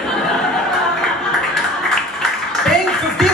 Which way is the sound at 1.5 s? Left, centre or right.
Centre.